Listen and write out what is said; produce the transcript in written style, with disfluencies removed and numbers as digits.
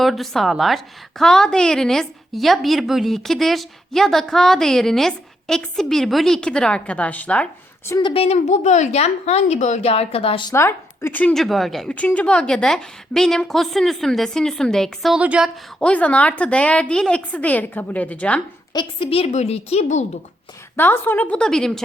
4'ü sağlar. K değeriniz ya 1 bölü 2'dir ya da K değeriniz eksi 1 bölü 2'dir arkadaşlar. Şimdi benim bu bölgem hangi bölge arkadaşlar? Üçüncü bölge. Üçüncü bölgede benim kosinüsüm de sinüsüm de eksi olacak. O yüzden artı değer değil eksi değeri kabul edeceğim. Eksi 1 bölü 2'yi bulduk. Daha sonra bu da birim.